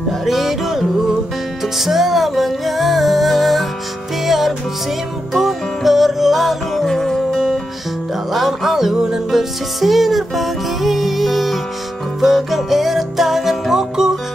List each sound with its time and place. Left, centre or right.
0.2 s music: centre